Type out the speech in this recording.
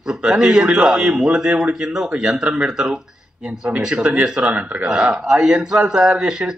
ఇప్పుడు ప్రతి గుడిలో ఈ మూలదేవుడి కింద ఒక యంత్రం పెడతారు, యంత్రం నిక్షిప్తం చేస్తారు అని అంటారు కదా. ఆ యంత్రాలు తయారు చేసే.